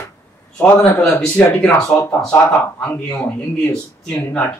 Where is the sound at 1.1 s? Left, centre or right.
Centre.